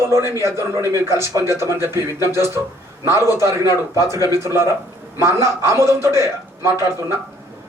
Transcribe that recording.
మీ ఆధ్వర్యంలోనే మేము కలిసి పనిచేస్తామని చెప్పి విజ్ఞప్తి చేస్తూ 4వ తారీఖు నాడు పాత్రికా మిత్రులారా, మా అన్న ఆమోదంతో మాట్లాడుతున్నా.